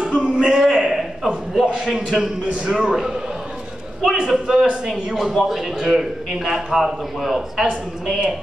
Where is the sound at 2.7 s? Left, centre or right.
Centre.